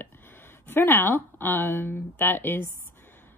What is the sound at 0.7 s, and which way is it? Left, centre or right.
A woman's voice, left.